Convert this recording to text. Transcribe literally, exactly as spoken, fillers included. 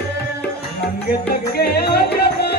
रंग तक्के।